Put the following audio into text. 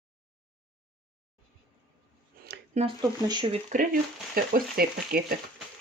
Наступне, що відкрию, це ось цей пакетик.